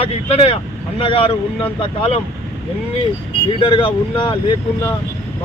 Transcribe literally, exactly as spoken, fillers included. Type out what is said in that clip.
ఇట్లనే అన్నగారు ఉన్నంత కాలం ఎన్ని లీడర్గా ఉన్నా లేకున్నా.